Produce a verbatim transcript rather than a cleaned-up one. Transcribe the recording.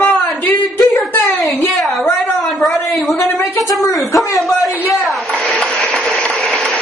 On, do, do your thing. Yeah, right on, buddy. We're gonna make it some room. Come here, buddy. Yeah.